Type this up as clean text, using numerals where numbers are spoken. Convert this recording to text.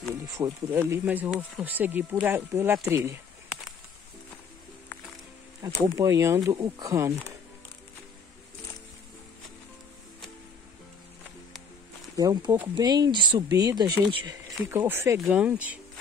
Ele foi por ali, mas eu vou prosseguir pela trilha, acompanhando o cano. É um pouco bem de subida, a gente fica ofegante.